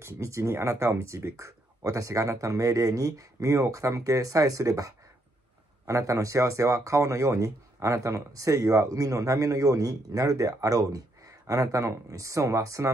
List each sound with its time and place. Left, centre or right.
0.0 s speech: right